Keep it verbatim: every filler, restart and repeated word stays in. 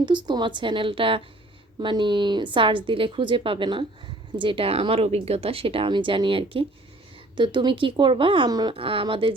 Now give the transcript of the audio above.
তোমার চ্যানেলটা মানে সার্চ দিলে খুঁজে পাবে না, যেটা আমার অভিজ্ঞতা সেটা আমি জানি আর কি। তো তুমি কি করবা, আমাদের।